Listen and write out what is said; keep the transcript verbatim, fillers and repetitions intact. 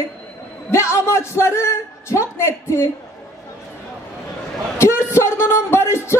Ve amaçları çok netti. Kürt sorununun barışçıl